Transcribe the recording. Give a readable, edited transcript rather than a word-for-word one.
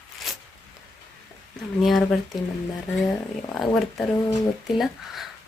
ನಮ್ಮ ಮನೆಯವ್ರು ಬರ್ತೀನಿ ಅಂದಾರ, ಯಾವಾಗ ಬರ್ತಾರೋ ಗೊತ್ತಿಲ್ಲ.